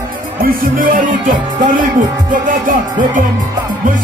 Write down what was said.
Mheshimiwa Ruto, karibu tokaka bottom.